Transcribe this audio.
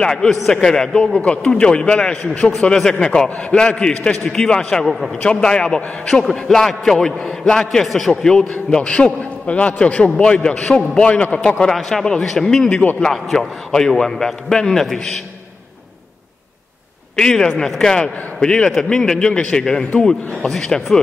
Világ összekevert dolgokat, tudja, hogy beleesünk sokszor ezeknek a lelki és testi kívánságoknak a csapdájába, látja ezt a sok jót, de látja a sok bajt, de a sok bajnak a takarásában az Isten mindig ott látja a jó embert. Benned is. Érezned kell, hogy életed minden gyöngeségeden túl az Isten föl.